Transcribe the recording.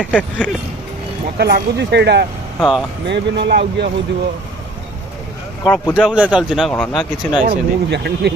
ମତେ ଲାଗୁଛି ସେଇଟା। ହଁ। ମେ ବି ନହେଲେ ଆଉ କିଏ ହଉଥିବ। କ'ଣ ପୂଜା ଫୂଜା ଚାଲିଛି ନା କ'ଣ, ନା କିଛି ନାହିଁ ସେମିତି? ମୁଁ ଜାଣିନି।